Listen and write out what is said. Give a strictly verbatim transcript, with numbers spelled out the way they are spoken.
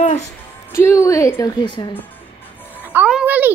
Just do it. Okay, sorry. I don't really.